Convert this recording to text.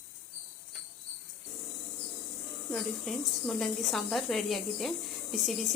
ನೋಡಿ ಫ್ರೆಂಡ್ಸ್, ಮುಲ್ಲಂಗಿ ಸಾಂಬಾರು ರೆಡಿಯಾಗಿದೆ. ಬಿಸಿ ಬಿಸಿ.